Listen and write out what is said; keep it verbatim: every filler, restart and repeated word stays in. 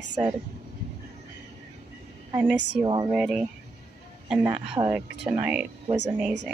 Said, I miss you already. And that hug tonight was amazing.